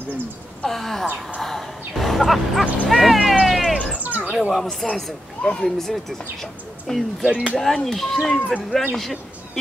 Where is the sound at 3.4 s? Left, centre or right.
Centre.